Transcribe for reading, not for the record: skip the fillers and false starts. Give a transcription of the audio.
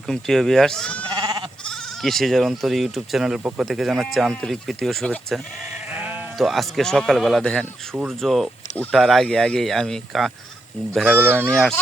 প্রিয় ভিউয়ার্স, কৃষিজার অন্তর ইউটিউব চ্যানেলের পক্ষ থেকে জানাচ্ছি আন্তরিক প্রীতি ও শুভেচ্ছা। তো আজকে সকালবেলা দেখেন সূর্য ওঠার আগে আগেই আমি ভেড়াগুলো নিয়ে আসছি।